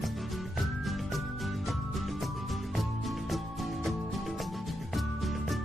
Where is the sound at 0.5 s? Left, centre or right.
Centre.